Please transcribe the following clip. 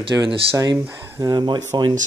Doing the same, might find